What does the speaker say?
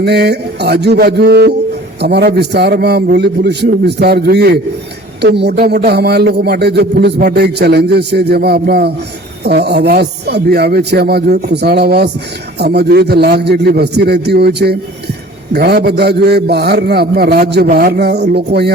અને આજુબાજુ અમારા વિસ્તારમાં અમરોલી પોલીસ વિસ્તાર જોઈએ તો મોટા મોટા અમારા લોકો માટે જો પોલીસ માટે એક ચેલેન્જીસ છે, જેમાં આપણા આવાસ બી આવે છે. આમાં જો ખુશાલ આવાસ, આમાં જોઈએ તો લાખ જેટલી વસ્તી રહેતી હોય છે. ઘણા બધા જો એ બહારના, આપણા રાજ્ય બહારના લોકો અહીંયા.